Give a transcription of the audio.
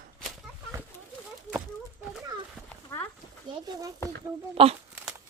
Hả? Để cho cái chị chú. Ờ.